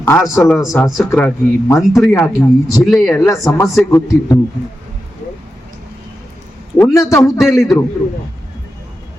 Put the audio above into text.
6 ಸಲ ಶಾಸಕರಾಗಿ, ಮಂತ್ರಿಯಾಗಿ, ಜಿಲ್ಲೆಯ ಎಲ್ಲ ಸಮಸ್ಯೆ ಗೊತ್ತಿದ್ದು ಉನ್ನತ ಹುದ್ದೆಯಲ್ಲಿದ್ರು.